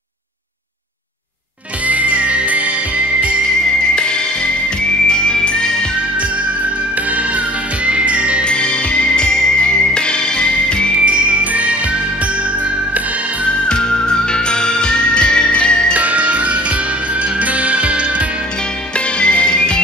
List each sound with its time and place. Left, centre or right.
1.9 s music: right
3.9 s music: left
7.2 s music: right
8.5 s music: left
11.0 s jingle bell: right
13.5 s music: left
15.9 s music: right
18.9 s music: left